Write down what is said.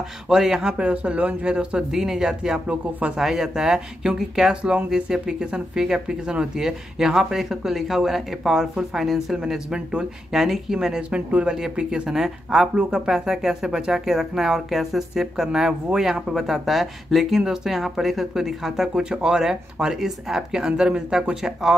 और यहाँ पर दोस्तों लोन जो है दोस्तों दी नहीं जाती, आप लोग को फंसाया जाता है, क्योंकि कैश लॉन्ग जैसी application fake application होती है। यहाँ पर एक सबको लिखा हुआ है ना, a powerful financial management tool, यानी कि मैनेजमेंट टूल वाली एप्लीकेशन है। आप लोगों का पैसा कैसे बचा के रखना है और कैसे सेव करना है वो यहाँ पर बताता है। लेकिन दोस्तों यहाँ पर एक सबको दिखाता कुछ और है और इस ऐप के अंदर मिलता कुछ और।